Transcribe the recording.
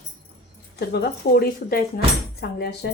तर बघा, फोडीसुद्धा आहेत ना चांगल्या अशा.